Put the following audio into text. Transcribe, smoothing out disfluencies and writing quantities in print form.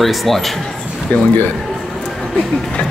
Race lunch. Feeling good.